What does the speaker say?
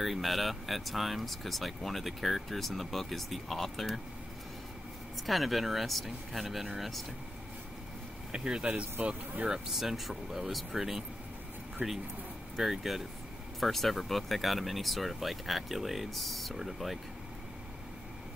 Meta at times, because like one of the characters in the book is the author. It's kind of interesting, kind of interesting. I hear that his book, Europe Central, though, is pretty, very good. First ever book that got him any sort of like accolades, sort of like.